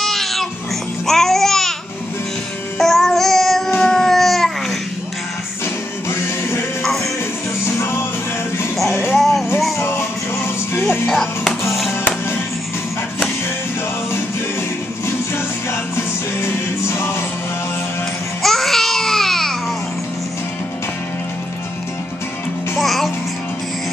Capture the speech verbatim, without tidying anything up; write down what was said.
Just got to say it's alright.